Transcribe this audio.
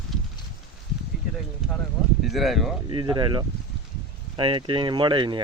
Israel હો. Israel અહીંયા ક્યાંય મળે નહીં.